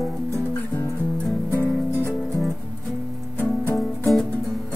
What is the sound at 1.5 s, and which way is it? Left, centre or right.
Music, left.